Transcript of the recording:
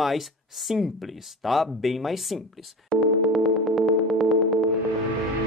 Mais simples, tá? Bem mais simples.